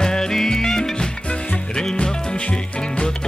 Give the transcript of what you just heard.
At ease. It ain't nothing shaking but the